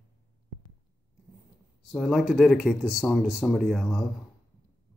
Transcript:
So I'd like to dedicate this song to somebody I love.